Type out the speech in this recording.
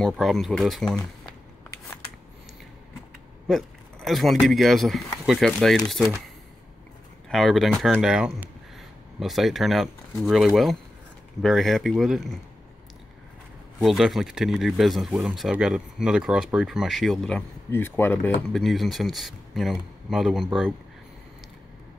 More problems with this one. But I just want to give you guys a quick update as to how everything turned out. I must say it turned out really well. Very happy with it. And we'll definitely continue to do business with them. So I've got another crossbreed for my shield that I've used quite a bit. I've been using since, you know, my other one broke.